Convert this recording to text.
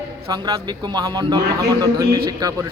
সংঘরাজ ভিক্ষু মহামণ্ডল ধর্মীয় শিক্ষা।